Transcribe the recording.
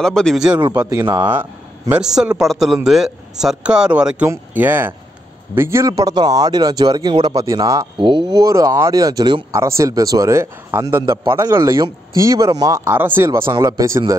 தளபதி விஜய் அவர்கள் பார்த்தீங்கன்னா மெர்சல் படத்துலேருந்து சர்க்கார் வரைக்கும், ஏன் பிகில் படத்தோட ஆடியோ லான்ச் வரைக்கும் கூட பார்த்தீங்கன்னா ஒவ்வொரு ஆடியோ லான்ச்லையும் அரசியல் பேசுவார். அந்தந்த படங்கள்லையும் தீவிரமாக அரசியல் வசங்களை பேசியிருந்தார்.